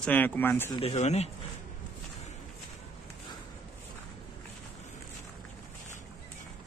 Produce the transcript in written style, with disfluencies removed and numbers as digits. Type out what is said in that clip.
यहाँको मान्छेले देख्यो भने।